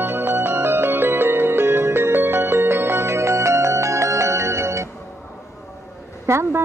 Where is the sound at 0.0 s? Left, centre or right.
Right.